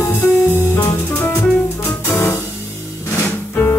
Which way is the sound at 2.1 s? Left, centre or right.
Left.